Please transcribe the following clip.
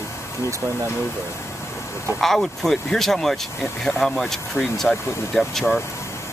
Can you explain that move? I would put, here's how much credence I'd put in the depth chart.